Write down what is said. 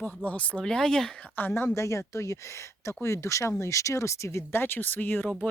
Бог благословляє, а нам дає такої душевної щирості, віддачі в своїй роботі.